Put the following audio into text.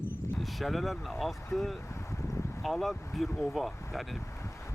Şelalenin aktığı alan bir ova. Yani.